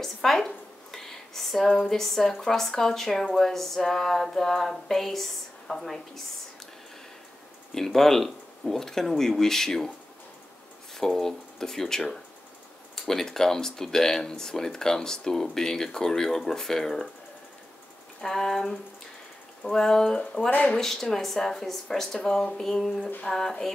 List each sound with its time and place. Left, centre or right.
0.0 s a sound: centre
0.9 s speech: centre
7.7 s speech: centre
11.0 s speech: centre
18.2 s speech: centre
20.4 s speech: left
20.8 s speech: centre
22.5 s a sound: centre
23.2 s speech: centre